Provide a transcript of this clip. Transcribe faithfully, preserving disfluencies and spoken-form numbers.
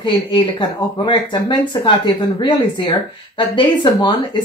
Geen eerlijk en oprecht. En mensen gaan even realiseren dat deze man is.